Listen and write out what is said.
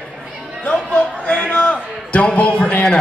Don't vote for Anna! Don't vote for Anna.